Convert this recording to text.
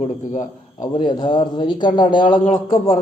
കൊടുക്കുക. അവർ യഥാർത്ഥ ഈ കണ്ട അടയാളങ്ങളൊക്കെ.